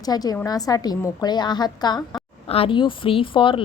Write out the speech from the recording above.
जेवणासाठी मोकळे आहात का? Are you free for?